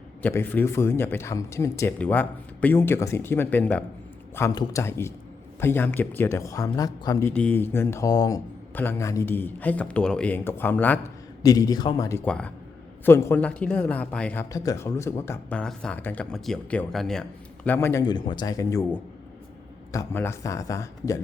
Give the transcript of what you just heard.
อย่าไปฟื้นอย่าไปทำที่มันเจ็บหรือว่าไปยุ่งเกี่ยวกับสิ่งที่มันเป็นแบบความทุกข์ใจอีก พยายามเก็บเกี่ยวแต่ความรักความดีๆ เงินทอง พลังงานดีๆ ให้กับตัวเราเองกับความรักดีๆที่เข้ามาดีกว่า ส่วนคนรักที่เลิกลาไปครับ ถ้าเกิดเขารู้สึกว่ากลับมารักษากันกลับมาเกี่ยวกันเนี่ย แล้วมันยังอยู่ในหัวใจกันอยู่ กลับมารักษาซะอย่า